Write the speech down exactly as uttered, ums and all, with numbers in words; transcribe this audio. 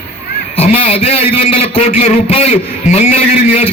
అమ్మ, అదే ఐదు వందల కోట్ల రూపాయలు మంగళగిరి నియోజక.